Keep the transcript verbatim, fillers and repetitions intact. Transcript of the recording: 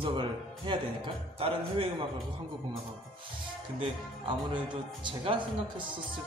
분석을 해야 되니까 다른 해외 음악하고 한국 음악하고. 근데 아무래도 제가 생각했었을